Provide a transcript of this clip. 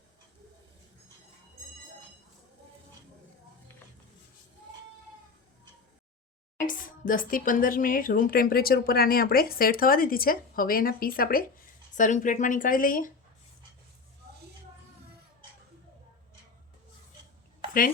Friends, 10થી 15 minute room temperature ઉપર આને આપણે સેટ થવા દીધી છે. હવે એના પીસ આપણે સર્વિંગ પ્લેટમાં નીકાળી લઈએ. ફ્રેન્ડ્સ.